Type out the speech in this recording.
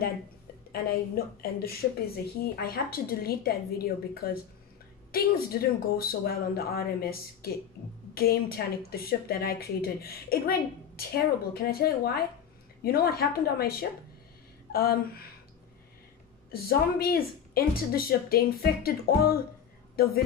And I know, and the ship is a he. I had to delete that video because things didn't go so well on the RMS Gametanic, the ship that I created. It went terrible. Can I tell you why? You know what happened on my ship? Zombies entered the ship. They infected all the